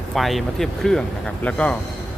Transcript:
ไฟมาเทียบเครื่องนะครับ แล้วก็